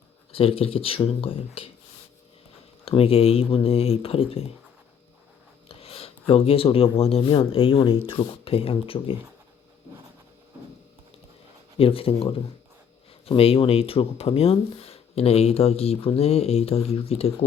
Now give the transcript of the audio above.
그래서 이렇게 이렇게 지우는 거야, 이렇게. 그럼 이게 A분의 A8이 돼. 여기에서 우리가 뭐 하냐면 A1, A2를 곱해, 양쪽에. 이렇게 된 거를. 그럼 A1, A2를 곱하면 얘는 A 더하기 2분의 A 더하기 6이 되고.